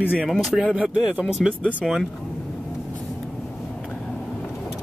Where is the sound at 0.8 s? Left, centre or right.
Centre.